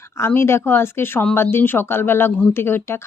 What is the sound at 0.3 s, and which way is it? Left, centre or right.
Speech, left.